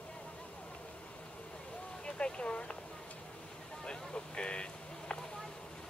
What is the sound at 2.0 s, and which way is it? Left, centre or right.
Speech, left.